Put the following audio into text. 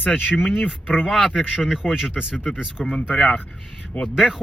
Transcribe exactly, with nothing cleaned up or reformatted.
Чи мені в приват, якщо не хочете світитись в коментарях. От де.